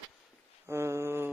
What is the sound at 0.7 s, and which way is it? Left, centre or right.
Mantra, right.